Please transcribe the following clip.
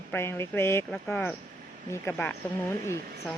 แปลงเล็กๆ แล้วก็ มีกระบะตรงนู้นอีกสอง